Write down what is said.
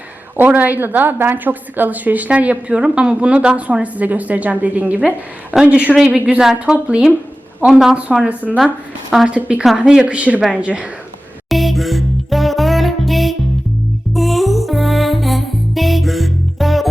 Orayla da ben çok sık alışverişler yapıyorum ama bunu daha sonra size göstereceğim dediğim gibi. Önce şurayı bir güzel toplayayım. Ondan sonrasında artık bir kahve yakışır bence.